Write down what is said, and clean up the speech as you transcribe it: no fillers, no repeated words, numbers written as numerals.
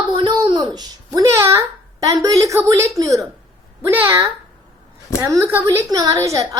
Abone olmamış. Bu ne ya? Ben böyle kabul etmiyorum. Bu ne ya? Ben bunu kabul etmiyorum arkadaşlar.